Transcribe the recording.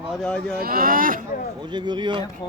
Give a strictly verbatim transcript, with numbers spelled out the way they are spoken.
Hadi hadi hadi. Hoca görüyor.